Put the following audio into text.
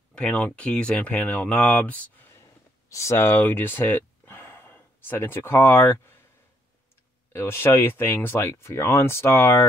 Panel keys and panel knobs. So you just hit set into car. It will show you things like for your OnStar.